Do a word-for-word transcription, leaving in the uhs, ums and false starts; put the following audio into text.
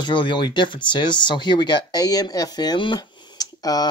Really the only differences. So here we got A M F M. Uh,